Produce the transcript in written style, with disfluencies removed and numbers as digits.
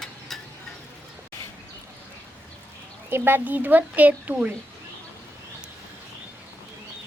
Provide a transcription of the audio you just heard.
এবার দিয়ে দেবো তেঁতুল।